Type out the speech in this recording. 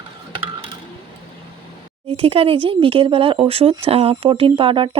ঋতিকার এই যে বিকেলবেলার ওষুধ, প্রোটিন পাউডারটা।